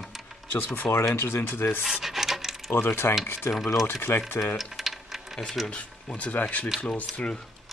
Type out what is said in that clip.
just before it enters into this other tank down below to collect the effluent once it actually flows through.